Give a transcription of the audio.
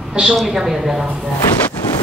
Personliga meddelanden.